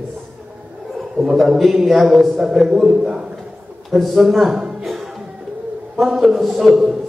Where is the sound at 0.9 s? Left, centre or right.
Centre.